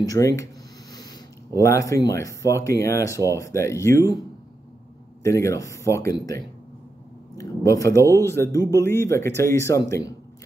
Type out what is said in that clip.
Drink, laughing my fucking ass off that you didn't get a fucking thing. But for those that do believe, I could tell you something.